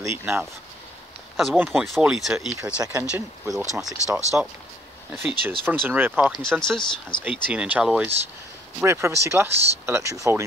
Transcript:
Elite Nav. It has a 1.4 litre Ecotec engine with automatic start-stop. It features front and rear parking sensors, has 18-inch alloys, rear privacy glass, electric folding